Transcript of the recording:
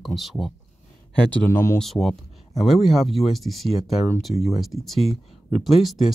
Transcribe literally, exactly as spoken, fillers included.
On swap. Head to the normal swap, and where we have U S D C Ethereum to U S D T, replace this.